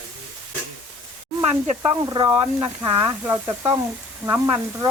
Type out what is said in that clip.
น้ำมันจะต้องร้อนนะคะ เราจะต้องน้ำมัน